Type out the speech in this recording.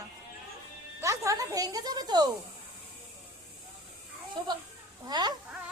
গাছ ধর না, ভেঙে যাবে তো। হ্যাঁ।